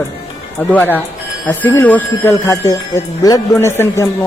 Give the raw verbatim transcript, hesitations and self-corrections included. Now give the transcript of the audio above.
દ્વારા આ civil hospital ખાતે એક બ્લડ ડોનેશન કેમ્પનું.